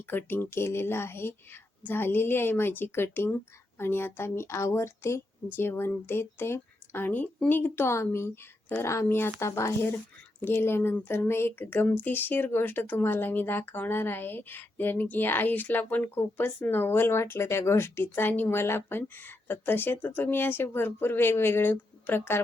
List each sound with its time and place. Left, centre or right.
0.1 s speech: left
10.4 s speech: left